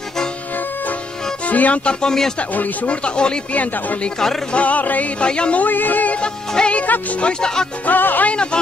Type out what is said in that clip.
Sian tappomiestä oli suurta, oli pientä, oli karvaareita ja muita. Ei 12 akkaa aina.